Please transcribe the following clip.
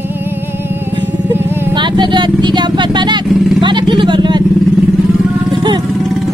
Satu, dua, tiga, empat, badak. Badak dulu baru lewat.